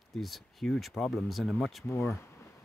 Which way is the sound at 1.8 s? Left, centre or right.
Left.